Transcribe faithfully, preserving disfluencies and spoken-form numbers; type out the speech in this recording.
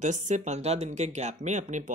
दस से पंद्रह दिन के गैप में अपने।